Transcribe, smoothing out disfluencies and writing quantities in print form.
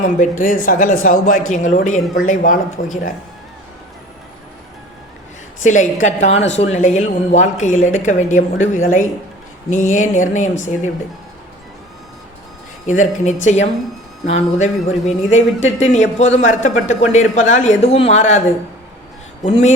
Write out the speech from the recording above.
பெற்று சகல சௌபாக்கியங்களோடு என் பிள்ளை வாழப்போகிறாய். சில இக்கட்டான சூழ்நிலையில் உன் வாழ்க்கையில் எடுக்க வேண்டிய முடிவுகளை நீயே நிர்ணயம் செய்துவிடு. இதற்கு நிச்சயம் நான் உதவி புரிவேன். இதை விட்டுட்டு நீ எப்போதும் வருத்தப்பட்டு கொண்டிருப்பதால் எதுவும் மாறாது. உன்மீது.